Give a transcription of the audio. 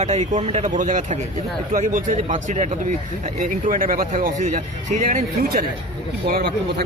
একটা রিকোয়ারমেন্ট একটা বড় জায়গা থাকে, যেহেতু একটু আগে বলছে যে পার্ক স্ট্রিটের একটা তুমি ইনক্রিমেন্টের ব্যাপার থাকে, অফিসে যায়, সেই জায়গাটা ইন ফিউচারে কি বলার বক্তব্য থাকবে?